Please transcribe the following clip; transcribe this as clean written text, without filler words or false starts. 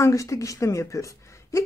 Başlangıçtaki işlemi yapıyoruz. İlk